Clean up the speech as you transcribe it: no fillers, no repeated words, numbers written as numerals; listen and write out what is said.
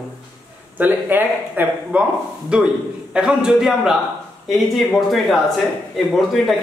তাহলে 1 এবং 2। এখন যদি আমরা এই যে বর্তনীটা আছে এই বর্তনীটাকে